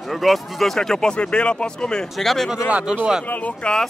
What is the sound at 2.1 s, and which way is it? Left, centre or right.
Music, centre.